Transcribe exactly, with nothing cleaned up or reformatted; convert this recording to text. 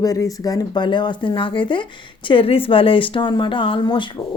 Berries కానీ భలే వస్తాయి. నాకైతే చెర్రీస్ భలే ఇష్టం అనమాట. ఆల్మోస్ట్.